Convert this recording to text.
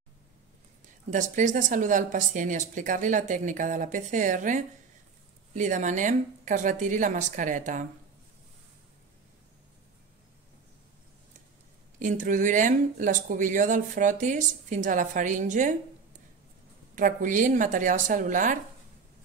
Després de saludar el pacient i explicar-li la tècnica de la PCR, li demanem que es retiri la mascareta. Introduirem l'escovilló del frotis fins a la faringe, recollint material cel·lular.